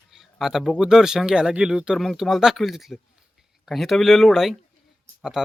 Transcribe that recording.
आता बघू, दर्शन घ्यायला गेलो तर मग तुम्हाला दाखवेल तिथलं, कारण इथं बी लय लोड आहे आता.